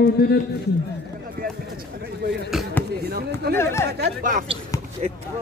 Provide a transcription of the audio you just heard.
Minutes.